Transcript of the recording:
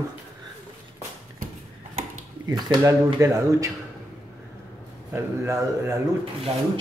Y esta es la luz de la ducha. La ducha.